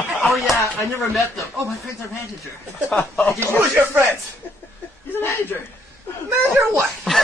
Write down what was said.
Oh yeah, I never met them. Oh, my friend's our manager. Who's your friend? He's a manager. Manager what?